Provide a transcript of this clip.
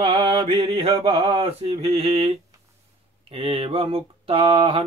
अस्माभिरिह वासिभिः। एवमुक्ता।